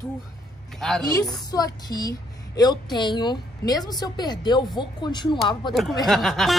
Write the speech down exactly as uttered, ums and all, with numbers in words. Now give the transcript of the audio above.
Garoto. Isso aqui eu tenho. Mesmo se eu perder, eu vou continuar pra poder comer.